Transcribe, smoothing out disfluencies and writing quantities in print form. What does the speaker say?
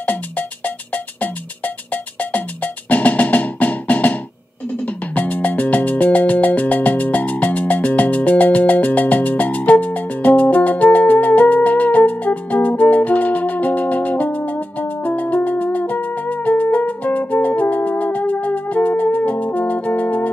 (no speech)